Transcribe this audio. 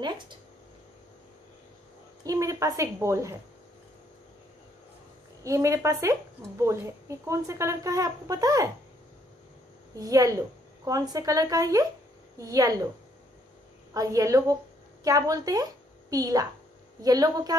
Next, ये मेरे पास एक बॉल है, ये मेरे पास एक बॉल है। ये कौन से कलर का है आपको पता है? येलो। कौन से कलर का है ये? येलो। और येलो को क्या बोलते हैं? पीला। येलो को क्या